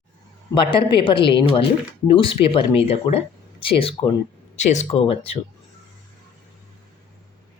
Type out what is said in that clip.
Butter paper లేని వాళ్ళు news paper మీద కూడా చేసుకోవచ్చు.